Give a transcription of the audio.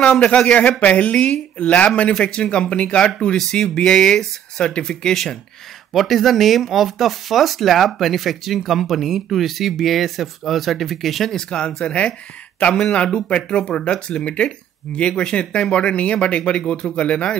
नाम रखा गया है पहली lab manufacturing company का to receive BIS certification? What is the name of the first lab manufacturing company to receive BIS certification? इसका आंसर है तमिलनाडु petro products limited. ये क्वेश्चन इतना इंपॉर्टेंट नहीं है, बट एक बार गो थ्रू कर लेना।